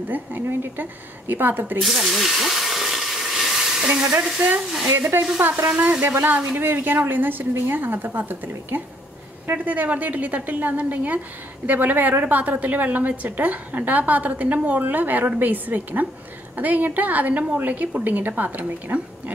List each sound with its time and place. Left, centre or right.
0.1 s a woman's voice: right
1.8 s hiss: centre
3.8 s frying: right
5.0 s a woman's voice: right